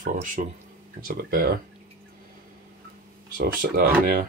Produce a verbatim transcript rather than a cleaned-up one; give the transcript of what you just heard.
For, so it's a bit better. So I'll sit that in there.